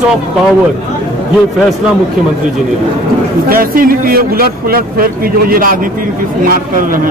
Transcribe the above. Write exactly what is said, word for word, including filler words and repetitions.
Of power, ये फैसला मुख्यमंत्री जी ने लिया। कैसी नीति है उलट पुलट फेर की जो ये राजनीति नीतीश कुमार कर रहे हैं?